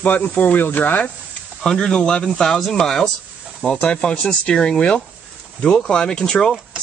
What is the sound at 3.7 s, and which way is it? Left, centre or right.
Speech, left.